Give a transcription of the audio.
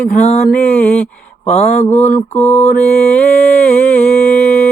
ঘ্রাণে পাগল করে।